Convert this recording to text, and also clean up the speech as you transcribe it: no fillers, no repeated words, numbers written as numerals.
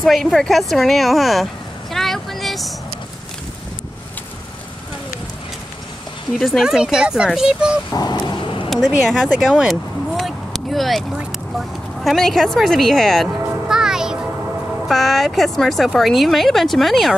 Waiting for a customer now, huh? Can I open this? You just need some customers. People. Olivia, how's it going? Good. How many customers have you had? 5. 5 customers so far, and you've made a bunch of money already.